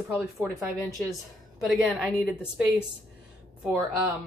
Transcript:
Probably 4 to 5 inches. But again, I needed the space for